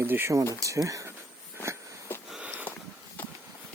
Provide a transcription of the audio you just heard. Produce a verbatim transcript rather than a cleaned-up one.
দৃশ্যমান হচ্ছে।